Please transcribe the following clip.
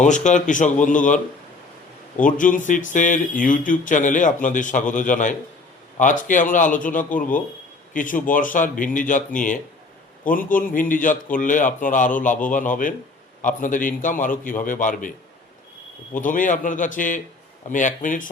নমস্কার কৃষক বন্ধুগণ, অর্জুন সিডসের ইউটিউব চ্যানেলে আপনাদের স্বাগত জানাই। আজকে আমরা আলোচনা করব কিছু বর্ষার ভিন্ডি জাত নিয়ে। কোন কোন ভিন্ডি জাত করলে আপনারা আরও লাভবান হবেন, আপনাদের ইনকাম আরও কীভাবে বাড়বে। প্রথমেই আপনার কাছে আমি 1 মিনিট।